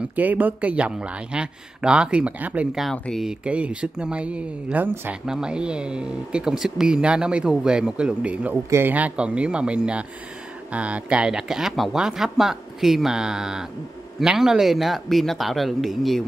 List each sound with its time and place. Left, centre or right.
0.1 s speech: right; by 16.3 s centre